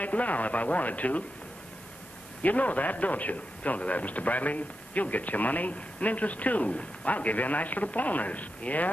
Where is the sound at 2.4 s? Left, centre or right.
Left.